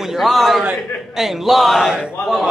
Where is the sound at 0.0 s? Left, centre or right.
Centre.